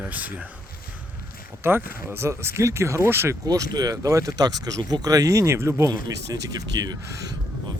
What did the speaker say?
Всі. Отак, за скільки грошей коштує, давайте так скажу, в Україні, в будь-якому місті, не тільки в Києві.